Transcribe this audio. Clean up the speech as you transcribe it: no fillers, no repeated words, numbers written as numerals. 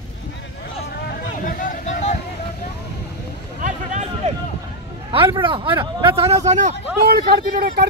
Alfred, ആന, Suno, Suno, ball കടത്തിലൂടെ.